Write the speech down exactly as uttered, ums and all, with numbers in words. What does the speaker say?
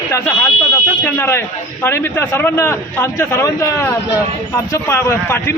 त्याचा हाल तर तसंच करणार आहे. आणि मी त्या सर्वांना, आमच्या सर्वांना आमचं पा पाठिंबा.